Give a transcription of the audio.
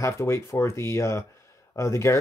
Have to wait for the